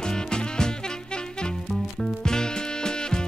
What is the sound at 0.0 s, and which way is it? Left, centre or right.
Music, left.